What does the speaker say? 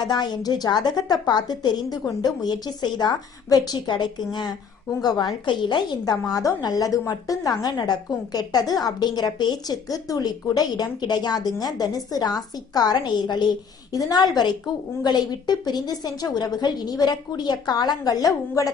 என்று ஜாதகத்தை பார்த்து தெரிந்து கொண்டு முயற்சி செய்தா வெற்றி கிடைக்குங்க. உங்க வாழ்க்கையில இந்த மாதம் நல்லது மட்டும் தாங்க நடக்கும். கெட்டது அப்படிங்கிற பேச்சுக்கு துளி கூட இடம் கிடையாதுங்க. தனுசு ராசிக்கார நேயர்களே, இது நாள் வரைக்கும் உங்களை விட்டு பிரிந்து சென்ற உறவுகள் இனி வரக்கூடிய காலங்கள்ல உங்களை